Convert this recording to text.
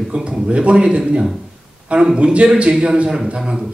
금품을 왜 보내야 되느냐 하는 문제를 제기하는 사람이 단 하나도.